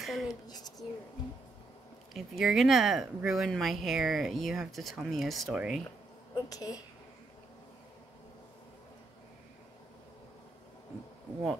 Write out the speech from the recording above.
Gonna be scared. If you're gonna ruin my hair, you have to tell me a story. Okay. Well,